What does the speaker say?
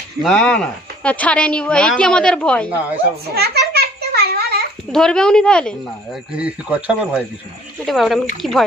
না না। ছাড়েনি, এই কি আমাদের ভয়? না, এসব না। ধরবে উনি তাহলে? না, কচ্ছপের ভয় কিছু না। এটা বাবা, আমার কি ভয়।